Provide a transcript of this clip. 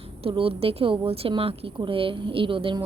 তো রোদ দেখে ও বলছে, মা কী করে এই রোদের।